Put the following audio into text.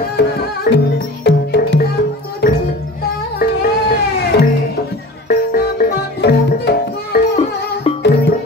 Yang ku cinta, namun hatiku.